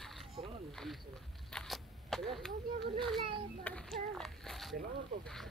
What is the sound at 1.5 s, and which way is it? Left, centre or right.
Single-lens reflex camera, centre.